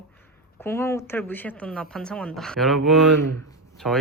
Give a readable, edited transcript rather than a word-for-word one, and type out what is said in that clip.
공항 호텔 무시했던 나 반성한다. 여러분, 저희.